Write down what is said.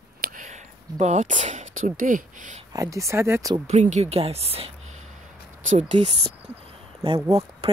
But today I decided to bring you guys to this my work.